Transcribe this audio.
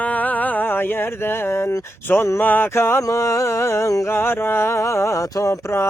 Yerden, son makamın kara toprak.